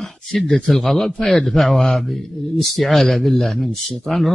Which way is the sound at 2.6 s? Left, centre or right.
Centre.